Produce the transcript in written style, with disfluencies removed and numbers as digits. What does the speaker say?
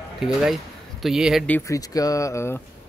ठीक है गाइस, तो ये है डीप फ्रिज का।